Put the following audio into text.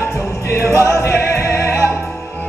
Don't give a damn.